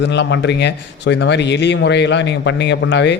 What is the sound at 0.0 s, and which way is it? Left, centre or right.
A man's voice, left.